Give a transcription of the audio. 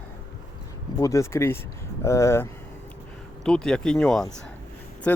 Буде скрізь. Тут який нюанс. Це